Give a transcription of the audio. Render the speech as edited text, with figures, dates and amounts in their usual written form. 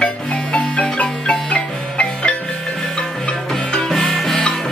(no speech)